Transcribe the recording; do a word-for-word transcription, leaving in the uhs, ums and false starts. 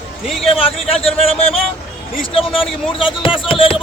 నీకేమో agriculture madam ఏమో నీ ఇష్టం ఉన్నవానికి మూడు సంచులు రాస్తావు, లేకపోతే.